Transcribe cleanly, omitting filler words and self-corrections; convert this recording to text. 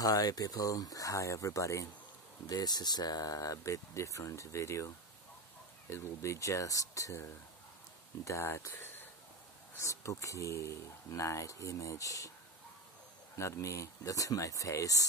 Hi people, hi everybody. This is a bit different video. It will be just that spooky night image. Not me, that's my face.